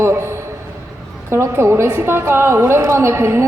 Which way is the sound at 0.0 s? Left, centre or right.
Right.